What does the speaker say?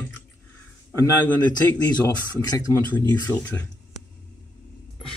I'm now going to take these off and connect them onto a new filter.